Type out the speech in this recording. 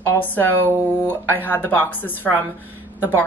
Also, I had the boxes from the bar.